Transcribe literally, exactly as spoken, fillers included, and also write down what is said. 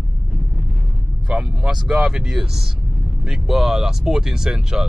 From Mas Garvey days, big baller, Sporting Central.